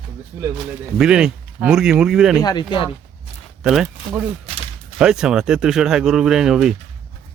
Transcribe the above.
বিরিয়ানি, মুরগি, মুরগি বিরিয়ানি। তেহারি, তেহারি। তাহলে গরু। হয়েছে, আমরা 3300 টাকায় গরুর বিরিয়ানি হবি।